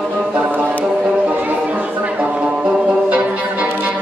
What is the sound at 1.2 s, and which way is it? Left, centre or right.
Music, right.